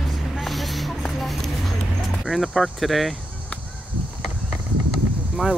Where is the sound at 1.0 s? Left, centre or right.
Centre.